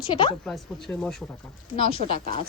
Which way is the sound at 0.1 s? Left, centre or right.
Centre.